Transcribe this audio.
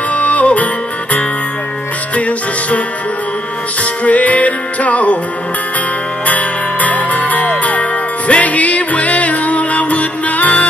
Stands the sunflower straight and tall. Fare ye well, I would not.